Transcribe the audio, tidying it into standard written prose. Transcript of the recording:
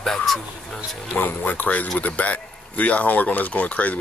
Back too, you know what I'm saying? Went crazy with the back. Do y'all homework on us going crazy.